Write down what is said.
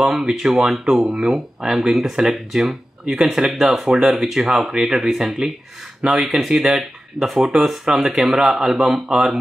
Which you want to move. I am going to select gym. You can select the folder which you have created recently. Now you can see that the photos from the camera album are